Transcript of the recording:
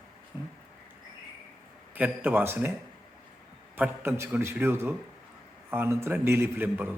ಕೆಟ್ಟ ವಾಸನೆ, ಪಟ್ ಹಂಚ್ಕೊಂಡು ಸಿಡಿಯೋದು, ಆ ನಂತರ ನೀಲಿ ಫ್ಲೇಮ್ ಬರೋದು.